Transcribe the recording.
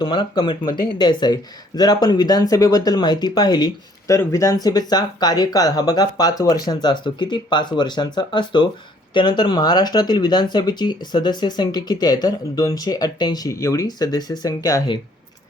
तुम्हाला कमेंटमध्ये द्यायचा आहे. जर आपण विधानसभेबद्दल माहिती पाहिली तर विधानसभेचा कार्यकाळ हा बघा 5 वर्षांचा असतो. किती? 5 वर्षांचा असतो. त्यानंतर महाराष्ट्रातील विधानसभेची सदस्य संख्या किती आहे? तर 288 एवढी सदस्य संख्या आहे.